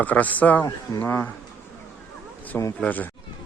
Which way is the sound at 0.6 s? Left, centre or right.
Left.